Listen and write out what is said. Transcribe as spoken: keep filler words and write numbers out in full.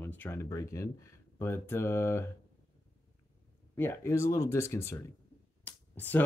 One's trying to break in, but uh, yeah, it was a little disconcerting. So.